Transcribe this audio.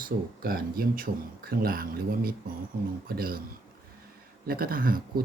สู่การเยี่ยมชมเครื่องรางหรือว่ามีดหมอของหลวงพ่อเดิม และก็ถ้าหากผู้